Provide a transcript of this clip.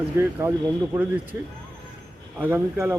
আজকে কাজ বন্ধ করে দিচ্ছি। আগামীকাল।